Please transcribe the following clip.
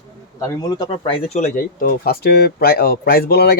তো আমি মূলত আপনার প্রাইসে চলে যাই। তো ফার্স্টে প্রাইস বলার আগে।